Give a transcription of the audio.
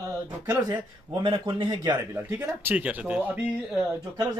जो कलर्स है वो मैंने खोलने हैं 11 बिलाल, ठीक है ना? ठीक है। तो अभी जो कलर्स।